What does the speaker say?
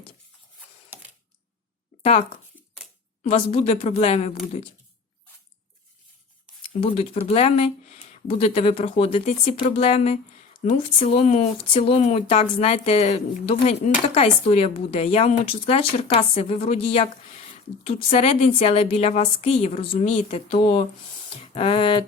Так, у вас буде проблеми будуть. Будуть проблеми, будете ви проходити ці проблеми. Ну, в цілому, так, знаєте, довге, ну, така історія буде. Я вам хочу сказати, Черкаси, ви вроді як тут всерединці, але біля вас Київ, розумієте, то.